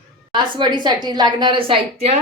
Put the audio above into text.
मासवडीसाठी लागणारं साहित्य.